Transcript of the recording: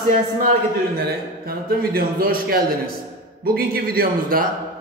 CNC Market ürünleri tanıtım videomuza hoş geldiniz. Bugünkü videomuzda